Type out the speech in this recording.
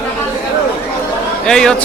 এই হচ্ছে।